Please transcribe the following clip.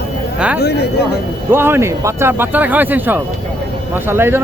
হ্যাঁ, দোয়া হয়নি, বাচ্চারা খাওয়াইছেন সব, মাশাআল্লাহ। এই জন্য।